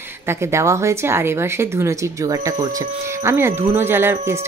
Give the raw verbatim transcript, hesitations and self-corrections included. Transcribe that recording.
তাকে দেওয়া হয়েছে। আর এবার সে ধুনুচির জোগাড়টা করছে। আমি না ধুনো জ্বালার কেসটা।